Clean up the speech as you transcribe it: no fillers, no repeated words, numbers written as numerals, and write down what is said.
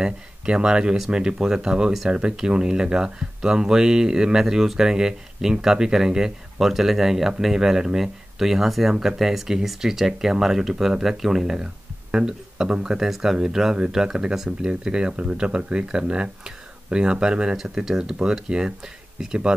कि हमारा जो इसमें डिपॉजिट था वो इस साइड पे क्यों नहीं लगा। तो हम वही मेथड यूज़ करेंगे, लिंक कॉपी करेंगे और चले जाएंगे अपने ही वैलेट में। तो यहाँ से हम करते हैं इसकी हिस्ट्री चेक कि हमारा जो डिपॉजिट अभी तक क्यों नहीं लगा। एंड अब हम करते हैं इसका विड्रा। विड्रा करने का सिंपली एक तरीका, यहाँ पर विड्रा पर क्लिक करना है और यहाँ पर मैंने 36 डिपॉजिट किए हैं। इसके बाद।